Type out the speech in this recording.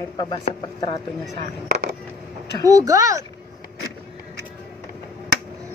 Pa ba sa pagtrato niya sa akin? Hugot!